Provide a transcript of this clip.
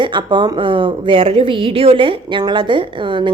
അപ്പം വേറൊരു വീഡിയോയിൽ ഞങ്ങളത്.